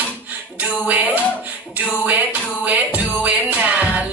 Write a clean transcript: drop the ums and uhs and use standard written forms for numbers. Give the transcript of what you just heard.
Do it, do it, do it, do it now.